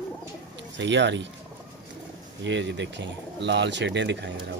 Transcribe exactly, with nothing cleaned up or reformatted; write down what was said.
सही आ रही। ये जी देखें, लाल शेडें दिखाएं ज़रा।